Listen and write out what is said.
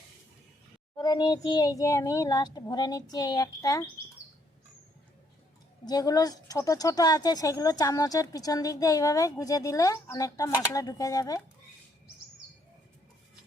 ভরে নিয়েছি, এই যে আমি লাস্ট ভরে নিচ্ছি এই একটা। যেগুলো ছোট ছোট আছে সেগুলো চামচের পিছন দিক দিয়ে এইভাবে গুঁজে দিলে অনেকটা মশলা ঢুকে যাবে।